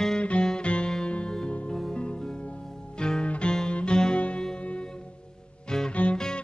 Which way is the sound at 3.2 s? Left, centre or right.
Left.